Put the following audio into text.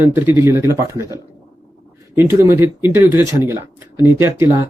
नंतर ती दिल्लीला तिला पाठवण्यात आलं. इंटरव्ह्यू तिचा छान गेला आणि त्यात तिला.